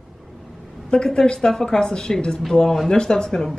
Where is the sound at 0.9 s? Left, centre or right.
Left.